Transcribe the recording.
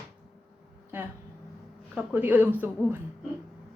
นะ ครอบครัวที่อุดมสมบูรณ์